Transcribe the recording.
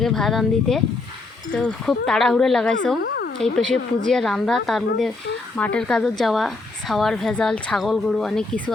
ভাত আনদিতে। তো খুব তাড়াহুড়ো লাগাইছো। এই পাশে পুজিয়া রান্ধা, তার মধ্যে মাঠের কাজও যাওয়া, ছাওয়ার ভেজাল, ছাগল গরু অনেক কিছু।